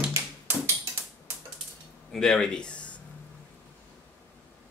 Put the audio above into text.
And there it is.